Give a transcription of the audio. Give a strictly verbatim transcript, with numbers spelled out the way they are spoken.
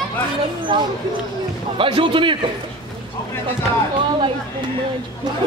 Vai junto, Nico. Coca-Cola, espumante.